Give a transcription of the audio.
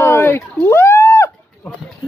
Woo!